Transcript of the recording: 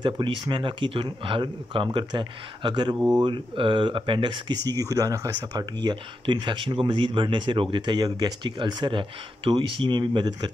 है। पुलिसमैन की तो हर काम करता है। अगर वो अपेंडिक्स किसी की खुदा न खास्ता फट गया तो इन्फेक्शन को मज़ीद बढ़ने से रोक देता है, या गैस्ट्रिक अल्सर है तो इसी में भी मदद करता है।